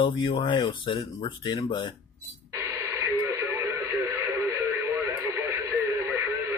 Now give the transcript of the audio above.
Bellevue, Ohio said it, and we're standing by. QSL 731, have a blessed day there, my friend.